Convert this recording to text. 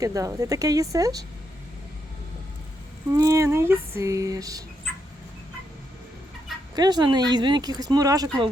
Кидав. Ти таке їсиш? Ні, не їсиш. Звісно, не їсть, він якихось мурашок, мабуть.